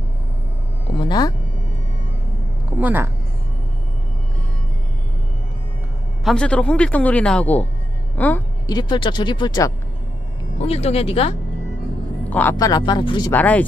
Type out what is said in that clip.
꼬모나? 꼬모나. 밤새도록 홍길동 놀이나 하고, 어? 이리 펄쩍 저리 펄쩍. 홍길동이야 니가? 그럼 아빠를 아빠라 부르지 말아야지.